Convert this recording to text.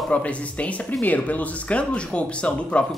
Própria existência, primeiro, pelos escândalos de corrupção do próprio